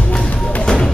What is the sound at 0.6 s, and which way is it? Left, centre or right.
Music, left.